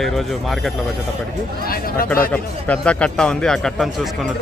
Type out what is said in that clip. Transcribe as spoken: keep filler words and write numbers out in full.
ఈరోజు మార్కెట్లోకి వచ్చేటప్పటికి అక్కడ ఒక పెద్ద కట్ట ఉంది. ఆ కట్టను చూసుకొని.